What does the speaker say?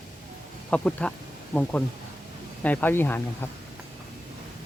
พระพุทธมงคล ในพระวิหารกันครับ